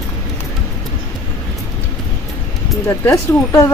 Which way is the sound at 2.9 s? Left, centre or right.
Left.